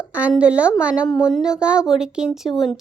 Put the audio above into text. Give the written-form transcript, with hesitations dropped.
అందులో మనం ముందుగా ఉడికించి.